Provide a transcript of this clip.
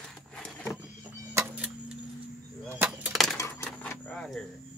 Right here.